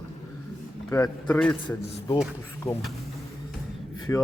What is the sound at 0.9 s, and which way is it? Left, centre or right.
Speech, centre.